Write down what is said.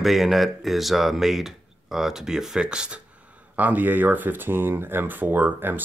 Bayonet is made to be affixed on the AR-15, M4, M.